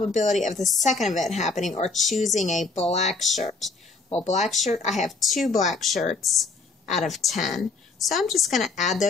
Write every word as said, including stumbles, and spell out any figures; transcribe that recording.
Probability of the second event happening or choosing a black shirt. Well, black shirt, I have two black shirts out of ten. So I'm just gonna add those.